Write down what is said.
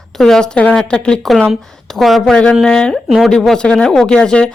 তো জাস্ট এখানে একটা ক্লিক করলাম। তো করার পর এখানে নো ডিপোজ, এখানে ওকে আছে।